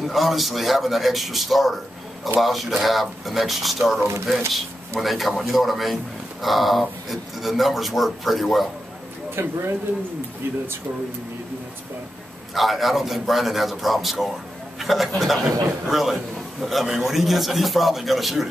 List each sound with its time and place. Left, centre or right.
0.0 s speech: centre
9.3 s speech: right
12.5 s speech: centre